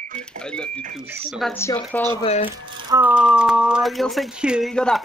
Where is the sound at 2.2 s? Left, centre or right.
Left.